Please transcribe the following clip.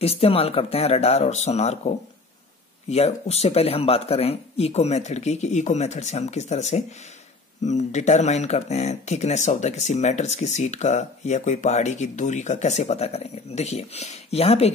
इस्तेमाल करते हैं रडार और सोनार को, या उससे पहले हम बात करें इको मेथड की कि इको मेथड से हम किस तरह से डिटरमाइन करते हैं thickness of the किसी मैटर्स की सीट का या कोई पहाड़ी की दूरी का कैसे पता करेंगे। देखिए यहाँ पे एक